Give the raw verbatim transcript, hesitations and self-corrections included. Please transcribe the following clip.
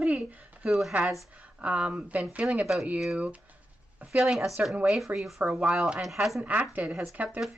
Somebody who has um, been feeling about you, feeling a certain way for you for a while and hasn't acted, has kept their